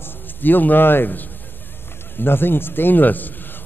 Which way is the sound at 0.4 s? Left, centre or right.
Left.